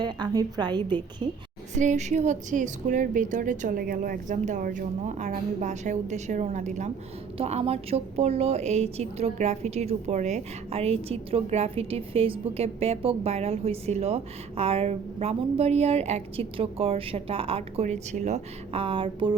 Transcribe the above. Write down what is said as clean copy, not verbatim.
আমি প্রায়ই দেখি। শ্রেয়সী হচ্ছে স্কুলের ভেতরে চলে গেল এক্সাম দেওয়ার জন্য, আর আমি বাসায় উদ্দেশ্যে রওনা দিলাম। তো আমার চোখ পড়লো এই চিত্রগ্রাফিটির উপরে, আর এই চিত্রগ্রাফিটি ফেসবুকে ব্যাপক ভাইরাল হয়েছিল। আর ব্রাহ্মণবাড়িয়ার এক চিত্রকর সেটা আর্ট করেছিল, আর পুরো।